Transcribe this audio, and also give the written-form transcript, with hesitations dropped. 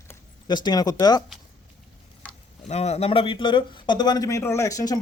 Just ഇങ്ങനെ കുത്തുക. നമ്മുടെ വീട്ടിലൊരു 10-15 മീറ്ററുള്ള എക്സ്റ്റൻഷൻ.